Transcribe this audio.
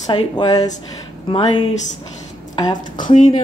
Site was mice. I have to clean.